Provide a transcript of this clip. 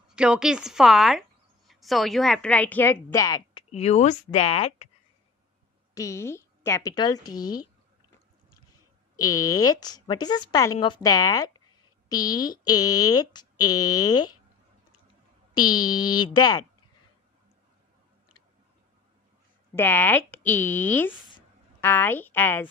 Clock is far, so you have to write here that. Use that. T, capital T, H. What is the spelling of that? T H A T, that. That is I S.